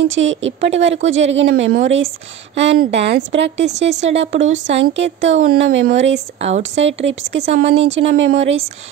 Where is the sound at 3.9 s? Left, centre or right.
Right.